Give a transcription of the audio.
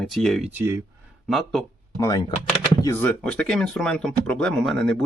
Цією і цією надто маленька. Тоді з ось таким інструментом проблем у мене не буде.